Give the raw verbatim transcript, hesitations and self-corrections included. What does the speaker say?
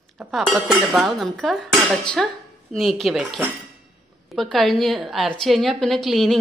അപ്പോൾ അപ്പത്തിന്റെ മാവ് നമുക്ക് അടച്ച് നീക്കി വെക്കാം. ഇപ്പോൾ കഴിഞ്ഞ് അരച്ച് കഴിഞ്ഞാൽ പിന്നെ ക്ലീനിങ്.